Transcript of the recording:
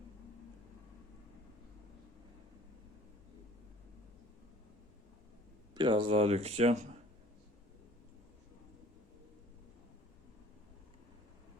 Biraz daha dökeceğim.